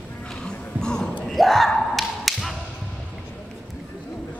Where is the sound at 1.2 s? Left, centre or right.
Centre.